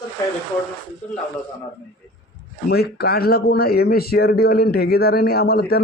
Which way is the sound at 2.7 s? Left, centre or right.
Left.